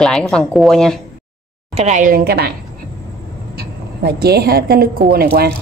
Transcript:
Lại cái phần cua nha. Cái rây lên các bạn. Và chế hết cái nước cua này qua.